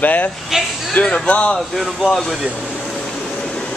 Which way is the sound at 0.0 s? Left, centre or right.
Left.